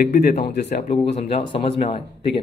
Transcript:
लिख भी देता हूँ जिससे आप लोगों को समझ में आए, ठीक है।